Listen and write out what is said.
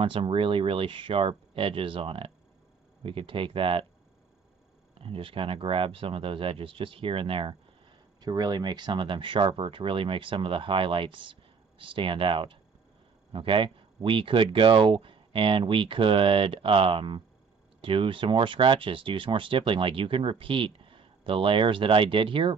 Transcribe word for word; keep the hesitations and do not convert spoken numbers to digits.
Want some really, really sharp edges on it. We could take that and just kind of grab some of those edges just here and there to really make some of them sharper, to really make some of the highlights stand out. Okay? We could go and we could um, do some more scratches, do some more stippling. Like, you can repeat the layers that I did here.